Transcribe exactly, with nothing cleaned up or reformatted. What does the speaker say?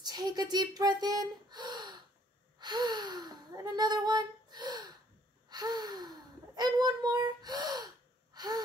Take a deep breath in. And another one. And one more.